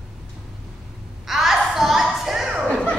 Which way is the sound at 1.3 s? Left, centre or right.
Centre.